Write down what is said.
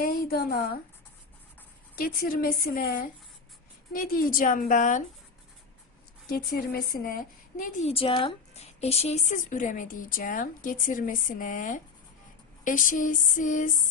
Meydana getirmesine ne diyeceğim ben? Getirmesine ne diyeceğim? Eşeysiz üreme diyeceğim. Getirmesine eşeysiz.